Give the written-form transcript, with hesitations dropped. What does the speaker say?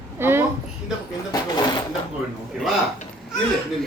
அப்போ இந்த பக்கம், இந்த பக்கம் வேணும், இந்த பக்கம் வேணும். ஓகேவா? நில்லு, நில்லு.